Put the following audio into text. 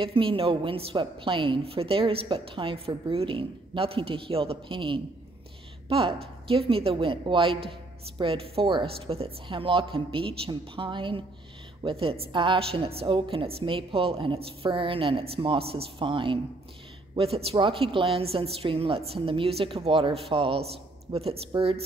Give me no windswept plain, for there is but time for brooding, nothing to heal the pain. But give me the widespread forest with its hemlock and beech and pine, with its ash and its oak and its maple and its fern and its mosses fine, with its rocky glens and streamlets and the music of waterfalls, with its birds.